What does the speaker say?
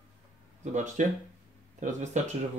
Zobaczcie. Teraz wystarczy, że